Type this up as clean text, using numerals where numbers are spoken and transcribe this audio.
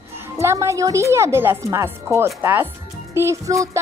La mayoría de las mascotas disfrutan.